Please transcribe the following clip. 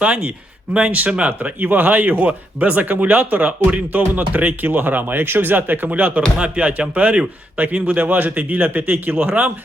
Менше метра, і вага його без акумулятора орієнтовно 3 кг. Якщо взяти акумулятор на 5 амперів, так він буде важити біля 5 кг.